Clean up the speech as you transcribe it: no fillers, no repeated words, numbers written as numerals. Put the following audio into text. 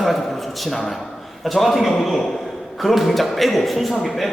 별로 좋진 않아요. 저 같은 경우도 그런 동작 빼고 순수하게 빼고.